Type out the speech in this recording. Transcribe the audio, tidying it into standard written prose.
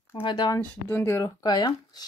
وهذا غنشدو نديرو هكايا.